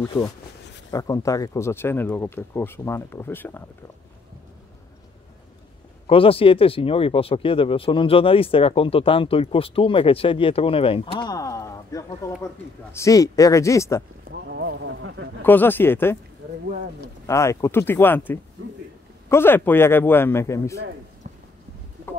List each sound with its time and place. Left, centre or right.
0.9 s speech: centre
6.0 s speech: left
14.3 s a sound: right
15.4 s speech: centre
17.3 s speech: centre